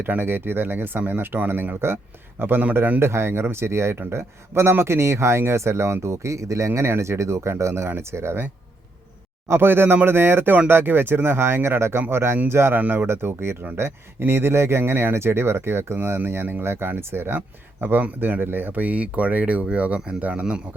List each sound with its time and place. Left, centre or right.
0.0 s speech: right
3.0 s speech: right
9.5 s speech: right
12.8 s speech: right
13.1 s speech: right; by 20.6 s centre